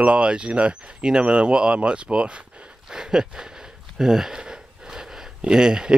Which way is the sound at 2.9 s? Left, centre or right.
Centre.